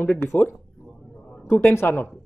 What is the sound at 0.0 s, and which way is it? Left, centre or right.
Speech, left.